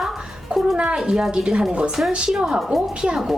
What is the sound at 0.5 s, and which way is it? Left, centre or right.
A woman's voice, right.